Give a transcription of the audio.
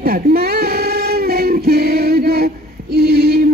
Tak. Maleńkiego i